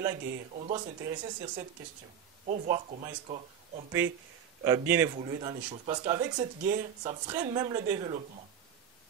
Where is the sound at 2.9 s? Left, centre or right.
Centre.